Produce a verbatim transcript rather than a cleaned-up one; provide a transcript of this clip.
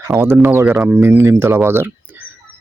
আমাদের নবগ্রাম নিমতলা বাজার।